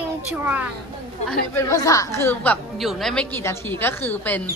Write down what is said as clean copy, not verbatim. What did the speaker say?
อันนี้เป็นภาษาคือแบบอยู่ได้ไม่กี่นาทีก็คือเป็น